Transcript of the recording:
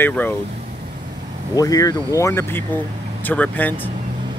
Road. We're here to warn the people to repent.